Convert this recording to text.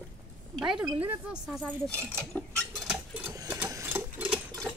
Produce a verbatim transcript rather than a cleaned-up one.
ভাই, এটা গুলি তো চাবি ধরছি।